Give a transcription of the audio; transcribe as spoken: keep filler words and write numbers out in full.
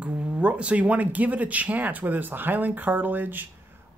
Grow, so you want to give it a chance, whether it's the hyaline cartilage.